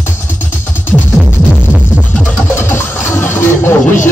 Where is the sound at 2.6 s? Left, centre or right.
Left.